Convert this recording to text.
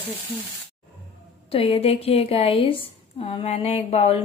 तो ये देखिए गाइस, मैंने एक बाउल।